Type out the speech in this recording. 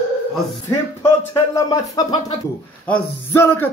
Azempotela matsapatatu. Azalaka.